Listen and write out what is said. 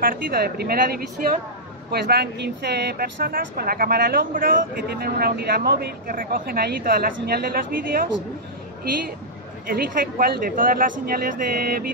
Partido de primera división, pues van 15 personas con la cámara al hombro, que tienen una unidad móvil, que recogen allí toda la señal de los vídeos y eligen cuál de todas las señales de vídeo.